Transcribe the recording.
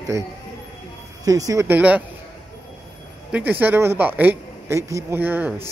See what they left. I think they said there was about eight people here, or